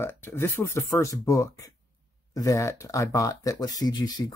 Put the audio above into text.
But this was the first book that I bought that was CGC.